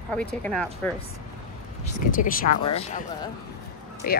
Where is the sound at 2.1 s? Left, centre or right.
Left.